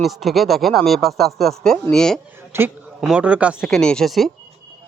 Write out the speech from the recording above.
নিচ থেকে দেখেন আমি এই পাশে আস্তে আস্তে নিয়ে ঠিক মোটরের কাছ থেকে নিয়ে এসেছি।